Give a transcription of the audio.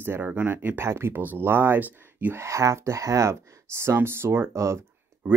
That are going to impact people's lives. You have to have some sort of